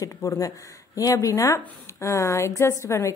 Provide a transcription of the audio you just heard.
போடுங்க. ஏன் அப்படின்னா எக்ஸாஸ்ட் ஃபேன்.